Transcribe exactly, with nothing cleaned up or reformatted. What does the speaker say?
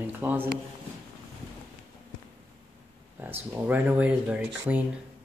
Closet. Bathroom all renovated, very clean.